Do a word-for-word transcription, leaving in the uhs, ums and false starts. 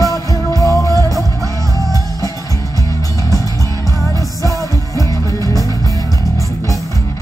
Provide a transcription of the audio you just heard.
Rock and roll ain't mine. I decided quickly. Yes, I did.